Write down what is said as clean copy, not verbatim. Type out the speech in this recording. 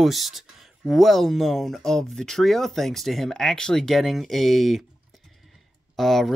Most well-known of the trio, thanks to him actually getting a